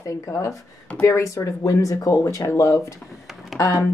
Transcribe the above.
Think of. Very sort of whimsical, which I loved.